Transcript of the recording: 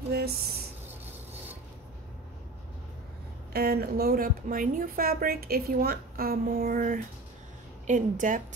This and load up my new fabric. If you want a more in-depth